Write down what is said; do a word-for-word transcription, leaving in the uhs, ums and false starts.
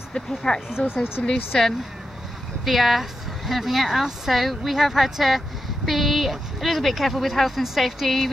The pickaxe is also to loosen the earth and everything else, so we have had to be a little bit careful with health and safety.